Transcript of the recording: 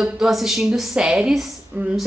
Eu tô assistindo séries, não sei.